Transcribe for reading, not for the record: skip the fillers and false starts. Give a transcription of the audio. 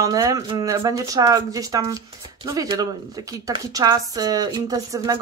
Będzie trzeba gdzieś tam, no wiecie, to taki czas intensywnego.